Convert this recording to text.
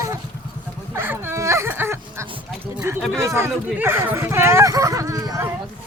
সামনে উঠবি।